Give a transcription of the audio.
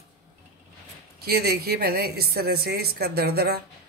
ये देखिए, मैंने इस तरह से इसका दरदरा